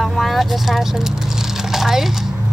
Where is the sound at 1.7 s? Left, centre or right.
Centre.